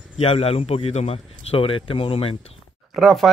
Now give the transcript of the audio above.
Y hablar un poquito más sobre este monumento. Rafael.